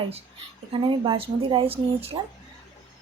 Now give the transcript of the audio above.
এখানে আমি বাসমতি রাইস নিয়েছিলাম।